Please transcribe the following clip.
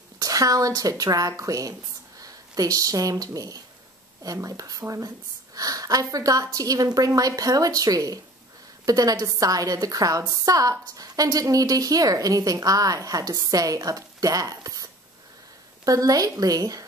Talented drag queens. They shamed me and my performance. I forgot to even bring my poetry. But then I decided the crowd sucked and didn't need to hear anything I had to say of depth. But lately,